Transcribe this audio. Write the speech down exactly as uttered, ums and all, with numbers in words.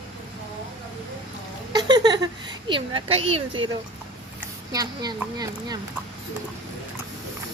อิ่มแล้วก็อิ่มสิลูก ยำยำยำยำ